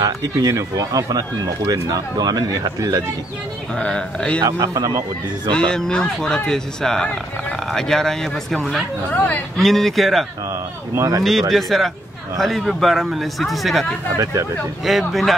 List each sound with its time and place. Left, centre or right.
0.0 s speech: right
3.7 s speech: centre
4.4 s speech: right
5.5 s a man's voice: centre
9.1 s a man's voice: centre
9.6 s a man's voice: centre
11.0 s speech: right
11.5 s a man's voice: centre
14.1 s speech: right
14.9 s a man's voice: centre